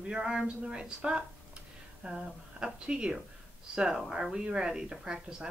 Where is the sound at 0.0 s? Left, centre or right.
Centre.